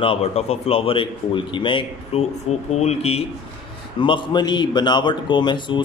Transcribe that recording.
बनावट, of a flower, एक फूल की। मैं एक फूल की मखमली बनावट को महसूस।